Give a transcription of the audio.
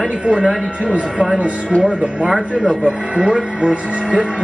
94-92 is the final score. The margin of a fourth versus fifth.